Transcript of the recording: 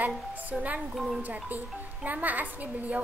Sunan Gunung Jati. Nama asli beliau